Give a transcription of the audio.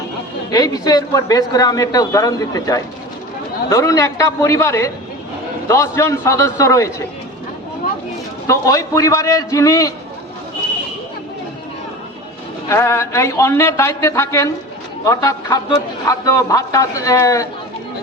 এই বিষয়ের উপর বেশ করে আমি একটা উদাহরণ দিতে চাই। ধরুন একটা পরিবারে 10 জন সদস্য রয়েছে, তো ওই পরিবারের যিনি এই অন্নের দায়িত্বে থাকেন, অর্থাৎ খাদ্য ভাত টাত।